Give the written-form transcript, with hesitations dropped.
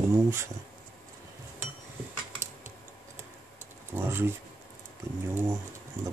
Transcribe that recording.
Гнулся, положить под него.